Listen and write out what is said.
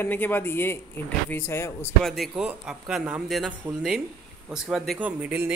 करने के बाद ये इंटरफेस आया। उसके बाद देखो आपका नाम देना, फुल नेम, उसके बाद देखो मिडिल नेम।